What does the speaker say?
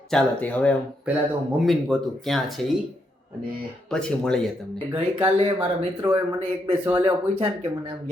ચાલો તે હવે પહેલાં તો હું મમ્મીને ગોતું ક્યાં છે ઈ, અને પછી મળીએ તમને. ગઈકાલે મારા મિત્રોએ મને એક બે સવાલ એવા પૂછ્યા ને કે મને આમ.